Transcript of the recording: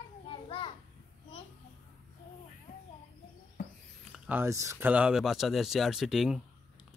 আজ খেলা হবে বাচ্চাদের চেয়ার সিটিং।